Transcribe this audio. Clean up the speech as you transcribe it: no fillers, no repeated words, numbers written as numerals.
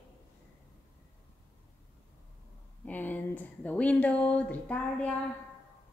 And the window, dritarja.